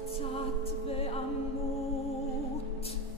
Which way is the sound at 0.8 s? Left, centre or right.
Left.